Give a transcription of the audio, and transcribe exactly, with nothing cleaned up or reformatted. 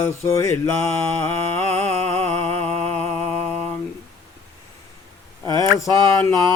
Sohila. ایسا۔